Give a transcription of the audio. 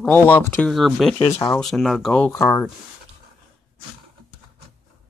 Roll up to your bitch's house in a go-kart.